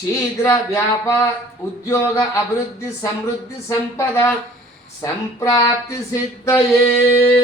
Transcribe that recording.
శీఘ్ర వ్యాపార ఉద్యోగ అభివృద్ధి సమృద్ధి సంపద సంప్రాప్తి సిద్ధయే.